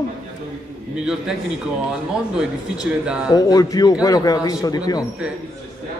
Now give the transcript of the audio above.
Il miglior tecnico al mondo è difficile da O il più, quello che ha vinto di più.